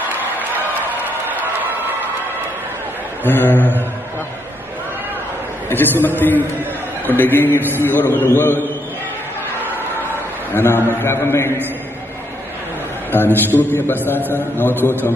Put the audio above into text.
I just want to thank Konde Gang FC all over the world and my government. Nishukuru pia BASATA na watu wote.